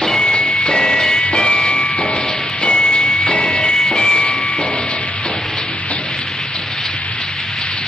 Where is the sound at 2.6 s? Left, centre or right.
Left.